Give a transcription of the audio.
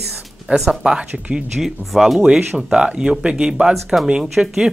Essa parte aqui de valuation, tá? E eu peguei basicamente aqui.